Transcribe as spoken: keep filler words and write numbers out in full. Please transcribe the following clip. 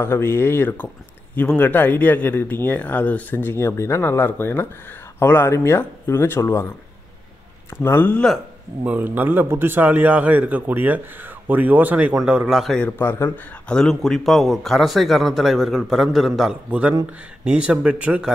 ஆகவே இருக்கும். இவங்ககிட்ட ஐடியா கேட்டுக்கிட்டீங்க, அது செஞ்சீங்க அப்படின்னா நல்லாயிருக்கும். ஏன்னா அவ்வளோ அருமையாக இவங்க சொல்லுவாங்க. நல்ல நல்ல புத்திசாலியாக இருக்கக்கூடிய ஒரு யோசனை கொண்டவர்களாக இருப்பார்கள். அதிலும் குறிப்பாக ஒரு கரசை கரணத்தில் இவர்கள் பிறந்திருந்தால், புதன் நீசம் பெற்று.